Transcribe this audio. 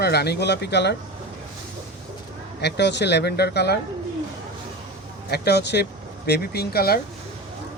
রানী গোলাপি কালার, একটা হচ্ছে ল্যাভেন্ডার কালার, একটা হচ্ছে baby pink colour.